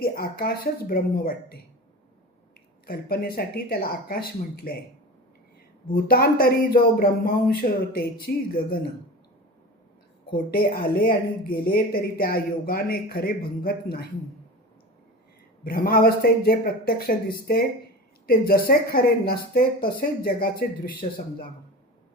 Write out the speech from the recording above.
की आकाशच ब्रह्म वाटते. कल्पनेसाठी त्याला आकाश म्हटले आहे. भूतांतरी जो ब्रह्मांश तेची गगन. खोटे आले आणि गेले तरी त्या योगाने खरे भंगत नाही. भ्रमावस्थेत जे प्रत्यक्ष दिसते ते जसे खरे नसते तसेच जगाचे दृश्य समजावं.